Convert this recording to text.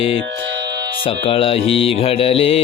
सकळ ही घडले.